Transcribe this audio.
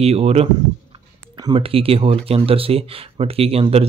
और मटकी के होल के अंदर से मटकी के अंदर।